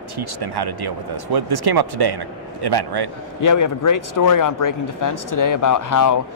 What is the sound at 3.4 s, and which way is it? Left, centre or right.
Speech, left.